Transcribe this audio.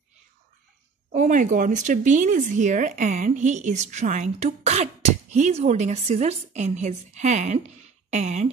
Oh my God, Mr. Bean is here and he is trying to cut. He is holding a scissors in his hand and